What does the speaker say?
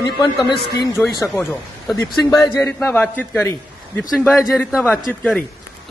એની પણ તમે સ્કીન જોઈ શકો છો. તો દીપસિંહભાઈએ જે રીતના વાતચીત કરી, દીપસિંહભાઈએ જે રીતના વાતચીત કરી.